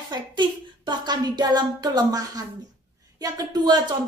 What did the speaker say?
Efektif bahkan di dalam kelemahannya. Yang kedua, contoh.